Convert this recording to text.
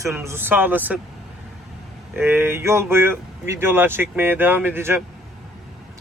Sağlasın. Yol boyu videolar çekmeye devam edeceğim.